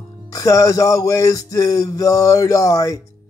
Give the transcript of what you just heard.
'Cause I wasted the night.